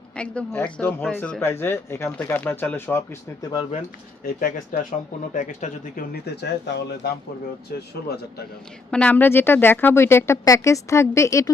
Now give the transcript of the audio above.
একদম একদম হোলসেল প্রাইসে। এখান থেকে আপনার চাইলে সব কিছু নিতে পারবেন। এই প্যাকেজটা, সম্পূর্ণ প্যাকেজটা যদি কেউ নিতে চায় তাহলে দাম পড়বে হচ্ছে 16,000 টাকা। মানে আমরা যেটা দেখাবো এটা একটা প্যাকেজ থাকবে, এ টু।